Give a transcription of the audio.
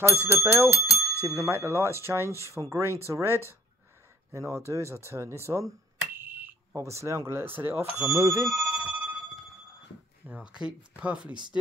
Close to the bell, see if we can make the lights change from green to red. Then what I'll do is I'll turn this on. Obviously I'm going to let it set it off because I'm moving. Now I'll keep perfectly still.